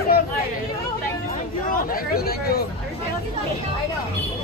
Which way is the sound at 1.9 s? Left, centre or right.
Left.